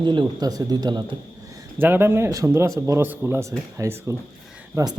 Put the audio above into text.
উঠতে আছে দুই তলাতে। জায়গাটা এমনি সুন্দর আছে, বড় স্কুল আছে, হাই স্কুল। রাস্তা।